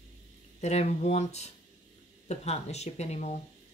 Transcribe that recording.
They don't want the partnership anymore.